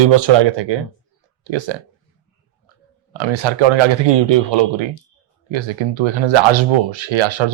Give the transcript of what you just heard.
2 বছর আগে থেকে, ঠিক আছে। আমি স্যারকে অনেক আগে থেকে ইউটিউবে ফলো করি, ঠিক আছে, কিন্তু এখানে যে আসবো সেই আসার।